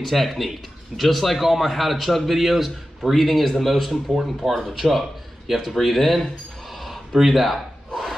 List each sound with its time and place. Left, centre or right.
0.0 s a man's voice: centre
6.7 s gasp: centre